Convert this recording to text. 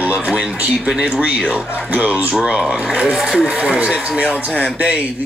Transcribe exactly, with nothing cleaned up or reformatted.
Of when keeping it real goes wrong. It's too funny. People say to me all the time, Dave,